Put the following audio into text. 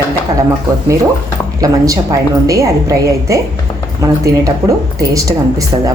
అంటే కలమ కొత్తిమీర ఇట్లా మంచిగా పైన ఉండి అది ఫ్రై అయితే మనం తినేటప్పుడు టేస్ట్గా అనిపిస్తుంది.